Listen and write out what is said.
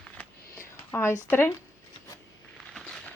Айстри.